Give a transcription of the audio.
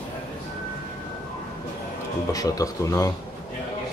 הלבשה תחתונה.